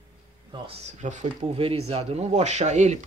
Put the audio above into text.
Nossa, já foi pulverizado. Eu não vou achar ele.